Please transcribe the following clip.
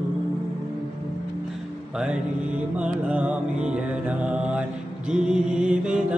പരിമളമിയരാൻ ജീവിത.